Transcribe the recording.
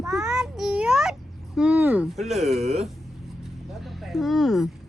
ฮัลโหล อืม